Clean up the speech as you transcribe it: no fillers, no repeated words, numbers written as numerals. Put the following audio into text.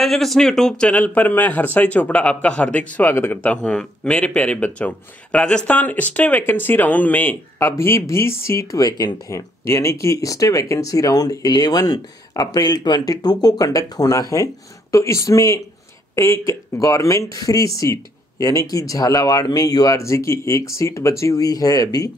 Education YouTube channel पर मैं हरसहाय चोपड़ा आपका हार्दिक स्वागत करता हूं। मेरे प्यारे बच्चों, राजस्थान stray vacancy round में अभी भी सीट वैकेंट हैं, यानी कि stray vacancy round 11 अप्रैल 22 को कंडक्ट होना है। तो इसमें एक government free seat यानी कि झालावाड़ में यूआरजी की एक सीट बची हुई है अभी।